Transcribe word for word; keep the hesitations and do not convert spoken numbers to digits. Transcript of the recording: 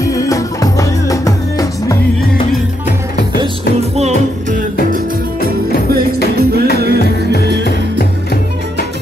Bekri, bekri.